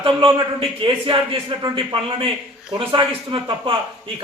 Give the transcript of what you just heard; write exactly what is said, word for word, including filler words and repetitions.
గతంలో ఉన్నటువంటి కేసీఆర్ చేసినటువంటి పనులనే కొనసాగిస్తున్న తప్ప ఈ.